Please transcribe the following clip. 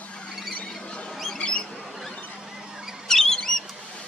(no speech)